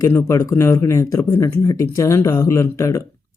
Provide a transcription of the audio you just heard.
నువ్వు పడుకునే వరకు నేను నిద్రపోయినట్లు నటించానని రాహుల్ అంటాడు.